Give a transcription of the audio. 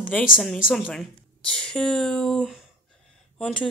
They send me something. 2, 1, 2,